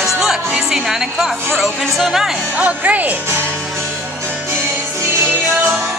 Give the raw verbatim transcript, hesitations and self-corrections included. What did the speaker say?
Look, they say nine o'clock. We're open till nine. Oh, great.